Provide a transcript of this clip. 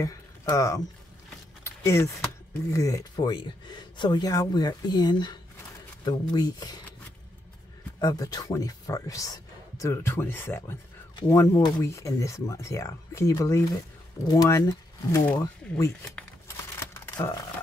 Is good for you. So y'all, we are in the week of the 21st through the 27th. One more week in this month, y'all. Can you believe it? One more week.